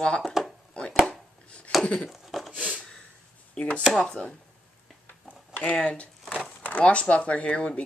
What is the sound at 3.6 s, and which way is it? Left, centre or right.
Speech, left.